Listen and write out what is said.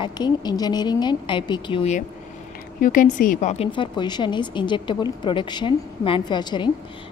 Packing, engineering and IPQA. You can see walk-in for position is injectable production manufacturing.